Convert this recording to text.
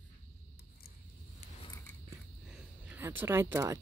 That's what I thought.